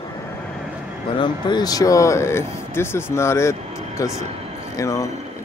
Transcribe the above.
But I'm pretty sure if this is not it, because, you know,